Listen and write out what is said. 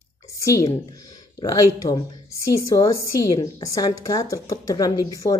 Seen رأيتم، see، saw، seen. A sand cat القط الرملي before.